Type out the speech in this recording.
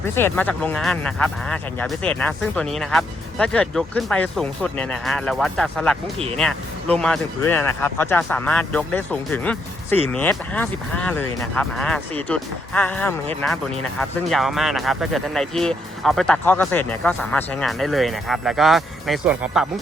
พิเศษมาจากโรงงานนะครับแขนยาวพิเศษนะ ซึ่งตัวนี้นะครับถ้าเกิดยกขึ้นไปสูงสุดเนี่ยนะฮะแล้ววัดจากสลักบุ้งกี่เนี่ยลงมาถึงพื้นเนี่ยนะครับเขาจะสามารถยกได้สูงถึง 4 เมตร 55 เลยนะครับ4.55 เมตรนะตัวนี้นะครับ ซึ่งยาวมากๆนะครับ ถ้าเกิดท่านใดที่เอาไปตักข้อเกษตรเนี่ยก็สามารถใช้งานได้เลยนะครับ แล้วก็ในส่วนของปากบุ้ง